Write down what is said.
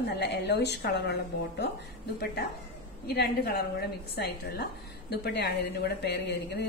നല്ല യെല്ലോയിഷ് കളറുള്ള ബോട്ടോ, ദുപ്പട്ട ഈ രണ്ട് കളറും കൂടെ മിക്സ് ആയിട്ടുള്ള ദുപ്പട്ടയാണ് ഇതിന്റെ കൂടെ പെയർ ചെയ്തിരിക്കുന്നത്.